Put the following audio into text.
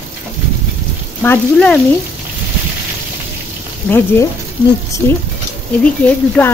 মাছগুলো আমি ভেজে নিচ্ছি। এদিকে দুটো।